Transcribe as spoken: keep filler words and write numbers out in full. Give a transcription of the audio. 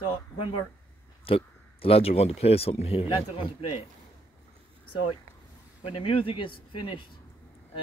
So when we're The, the lads are going to play something here. Lads are going to play. So when the music is finished.